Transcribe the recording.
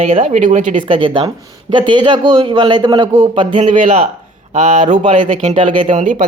కదా, వీటి గురించి డిస్కస్ చేద్దాం. ఇంకా తేజకు ఇవాళ అయితే మనకు 18,000 రూపాయలు అయితే క్వింటాల్కి అయితే ఉంది.